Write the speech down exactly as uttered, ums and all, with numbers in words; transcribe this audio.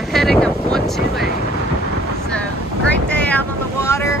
Heading of one two eight. So great day out on the water.